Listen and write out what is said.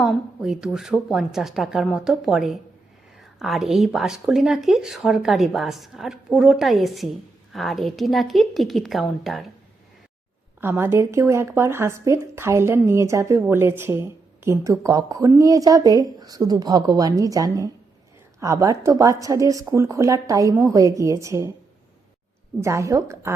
ওই 250 টাকার মতো পড়ে। আর এই বাসগুলি নাকি সরকারি বাস, আর পুরোটা এসি, আর এটি নাকি টিকিট কাউন্টার। আমাদেরকেও একবার হাজবেন্ড থাইল্যান্ড নিয়ে যাবে বলেছে, কিন্তু কখন নিয়ে যাবে শুধু ভগবানই জানে। আবার তো বাচ্চাদের স্কুল খোলার টাইমও হয়ে গিয়েছে। যাই হোক।